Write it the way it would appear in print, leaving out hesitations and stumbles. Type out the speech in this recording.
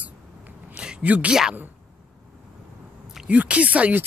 Yu gi am. Yu kis am, yu